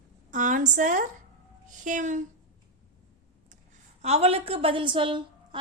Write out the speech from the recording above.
Answer him. அவளுக்கு பதில் சொல்.